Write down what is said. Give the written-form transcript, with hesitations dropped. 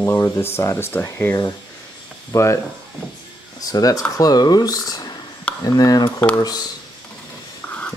Lower this side just a hair, but so that's closed, and then of course